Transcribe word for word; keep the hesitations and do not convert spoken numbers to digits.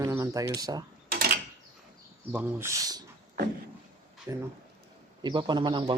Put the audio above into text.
Naman tayo sa bangus. Yan o. Iba pa naman ang bangus.